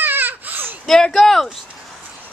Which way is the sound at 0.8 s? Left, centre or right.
Centre.